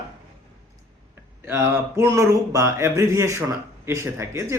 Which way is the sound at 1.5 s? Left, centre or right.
Centre.